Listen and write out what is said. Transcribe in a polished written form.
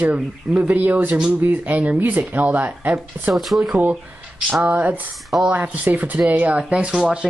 Your videos, your movies, and your music and all that. So it's really cool. That's all I have to say for today. Thanks for watching.